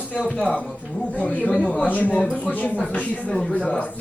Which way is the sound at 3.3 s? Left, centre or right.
Left.